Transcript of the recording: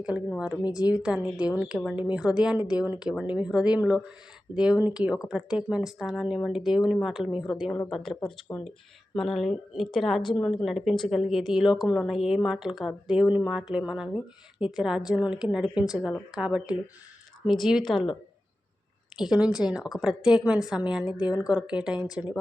కలిగిన వారు మీ జీవితాన్ని దేవునికి ఇవ్వండి, మీ హృదయాన్ని దేవునికి ఇవ్వండి, మీ హృదయంలో దేవునికి ఒక ప్రత్యేకమైన స్థానాన్ని ఇవ్వండి. దేవుని మాటలు మీ హృదయంలో భద్రపరచుకోండి. మనల్ని నిత్య రాజ్యంలోనికి నడిపించగలిగేది ఈ లోకంలో ఉన్న ఏ మాటలు కాదు, దేవుని మాటలే మనల్ని నిత్య రాజ్యంలోనికి నడిపించగలవు. కాబట్టి మీ జీవితాల్లో ఇక నుంచైనా ఒక ప్రత్యేకమైన సమయాన్ని దేవుని కొరకు కేటాయించండి.